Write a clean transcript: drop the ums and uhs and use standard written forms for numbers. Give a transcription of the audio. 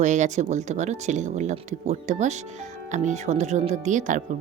হয়ে গেছে বলতে পারো। ছেলেকে বললাম তুই পড়তে বস, আমি সন্ধ্যা টন্ধা দিয়ে তারপর।